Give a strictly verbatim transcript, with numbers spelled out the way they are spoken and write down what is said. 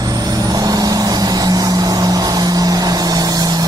(no speech)